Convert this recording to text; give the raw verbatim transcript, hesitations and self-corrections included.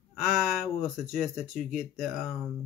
I will suggest that you get the um,